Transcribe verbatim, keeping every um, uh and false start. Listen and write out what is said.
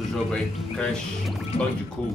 Jogo aí, Crash Bandicoot.